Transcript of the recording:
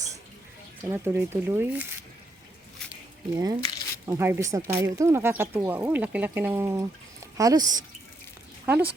Sana tuloy-tuloy. Yan. Ang harvest na tayo. Ito, nakakatuwa. Oh, laki-laki ng halos.